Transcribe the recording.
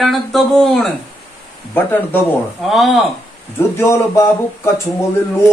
Button दबोण। Button दबोण। हाँ। जो द्योल बाबू कछु मोली।